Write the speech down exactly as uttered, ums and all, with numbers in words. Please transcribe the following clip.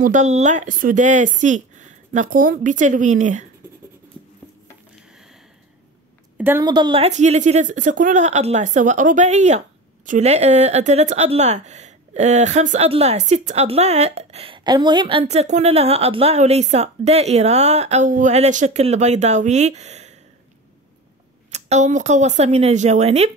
مضلع سداسي نقوم بتلوينه. إذا المضلعات هي التي تكون لها أضلاع، سواء رباعية، ثلاث أضلاع، خمس أضلاع، ست أضلاع، المهم أن تكون لها أضلاع وليس دائرة أو على شكل بيضاوي أو مقوسة من الجوانب.